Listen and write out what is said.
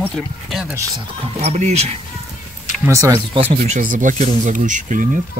Смотрим, я даже поближе. Мы сразу посмотрим, сейчас заблокирован загрузчик или нет.